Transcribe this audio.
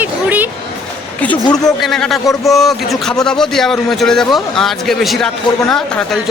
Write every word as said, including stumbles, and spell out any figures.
ঘুরি। কিছু ঘুরবো, কেনাকাটা করবো, কিছু খাবো দাবো, দিয়ে আবার রুমে চলে যাবো। আজকে বেশি রাত করবো না, তাড়াতাড়ি।